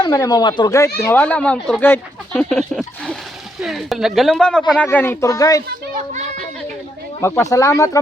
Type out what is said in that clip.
Man mo mga tour guide, nga wala man tour guide. Naggalong ba magpanaga ning tour guide? Magpasalamat ra.